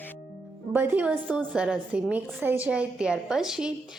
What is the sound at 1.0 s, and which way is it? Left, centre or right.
A woman's voice, right.